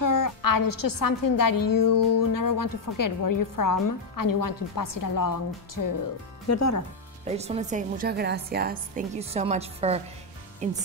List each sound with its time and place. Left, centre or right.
0.0 s a woman's voice: left
7.2 s a woman's voice: centre